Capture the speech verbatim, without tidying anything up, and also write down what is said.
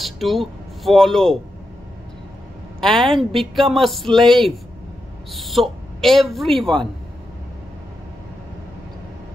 To follow and become a slave. So everyone.